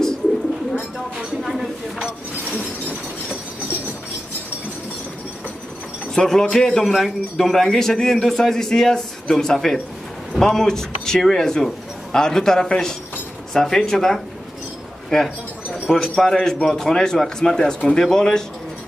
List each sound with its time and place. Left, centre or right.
1.4 s a sound: centre
6.1 s a man's voice: centre
6.7 s a man's voice: centre
15.0 s bird: centre
15.9 s a man's voice: centre